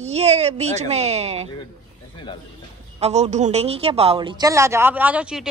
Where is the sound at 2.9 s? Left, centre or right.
Right.